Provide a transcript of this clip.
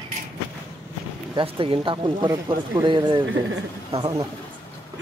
जास्त घेऊन टाकून परत परत पुढे येणार. हो ना.